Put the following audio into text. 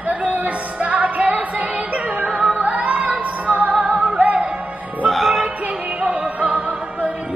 At least I can say you I'm sorry for breaking your heart, but.